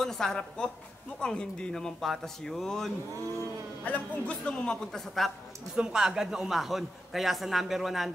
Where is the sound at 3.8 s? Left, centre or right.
Left; by 5.3 s centre.